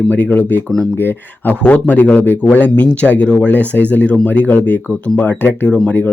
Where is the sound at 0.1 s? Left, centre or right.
Left.